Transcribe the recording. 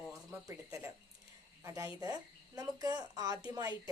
ഓർമ്മപ്പെടുത്തൽ. അതായത് നമുക്ക് ആദ്യമായിട്ട്.